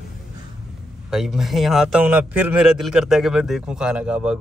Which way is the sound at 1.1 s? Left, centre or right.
Centre.